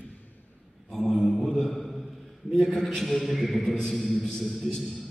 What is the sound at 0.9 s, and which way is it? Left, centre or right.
Mantra, centre.